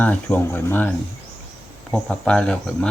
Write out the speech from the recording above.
ช่วงข่อยมานี่ พอผ้าป่าแล้วข่อยมา